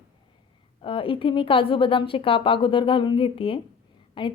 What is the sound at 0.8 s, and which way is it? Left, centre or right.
A woman's voice, left.